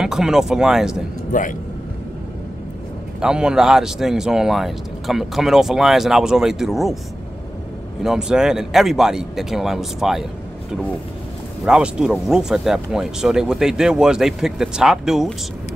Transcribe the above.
I'm coming off of Lions Den. Right. I'm one of the hottest things on Lions Den. Coming off of Lions Den, I was already through the roof. You know what I'm saying? And everybody that came online was fire through the roof. But I was through the roof at that point. So what they did was they picked the top dudes.